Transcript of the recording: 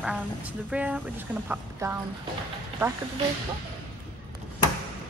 Round to the rear, we're just going to pop down the back of the vehicle.